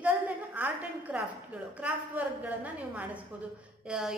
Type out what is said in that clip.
ಇದಲ್ಲದೆ art and ಕ್ರಾಫ್ಟ್ಗಳು, craft ವರ್ಕ್ಗಳನ್ನು ನೀವು ಮಾಡಿಸ್ಬೋದು.